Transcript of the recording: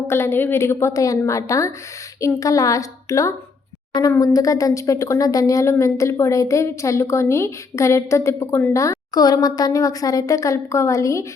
ముక్కలు అనేవి విరిగిపోతాయి అన్నమాట. ఇంకా లాస్ట్లో మనం ముందుగా దంచి పెట్టుకున్న ధనియాలు మెంతుల పొడి అయితే చల్లుకొని గరిటెతో తిప్పకుండా కూర మొత్తాన్ని ఒకసారి అయితే కలుపుకోవాలి.